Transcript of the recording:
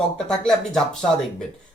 ফগটা থাকলে আপনি ঝাপসা দেখবেন।